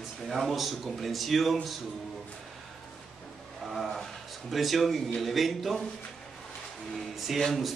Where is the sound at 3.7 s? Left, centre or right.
Centre.